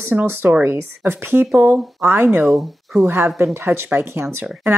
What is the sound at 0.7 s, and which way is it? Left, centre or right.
Speech, right.